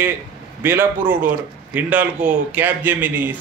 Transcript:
बेलापूर रोडवर हिंडाल्को, कॅपजेमिनी.